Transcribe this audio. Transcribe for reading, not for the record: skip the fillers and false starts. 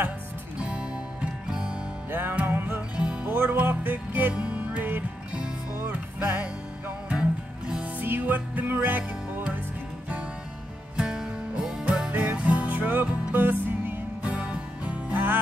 Too. Down on the boardwalk they're getting ready for a fight. Gonna see what them racket boys can do. Oh, but there's trouble busting in.